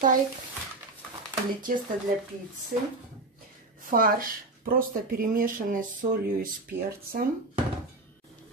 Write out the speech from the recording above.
Тайт или тесто для пиццы. Фарш, просто перемешанный с солью и с перцем.